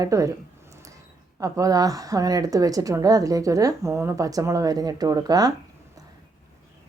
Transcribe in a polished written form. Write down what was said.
വരും. അപ്പോൾ അതാ അങ്ങനെ എടുത്ത് വെച്ചിട്ടുണ്ട്. അതിലേക്കൊരു 3 പച്ചമുളക് അരിഞ്ഞിട്ട് കൊടുക്കുക.